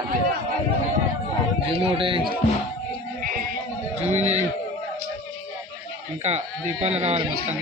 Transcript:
Zoom ఒకటే, zooming చేయి. ఇంకా దీపాలు రావాలి మొత్తం.